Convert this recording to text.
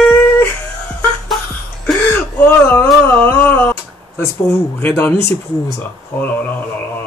Oh là là là là. Ça c'est pour vous. Red Army, c'est pour vous ça. Oh là là là là.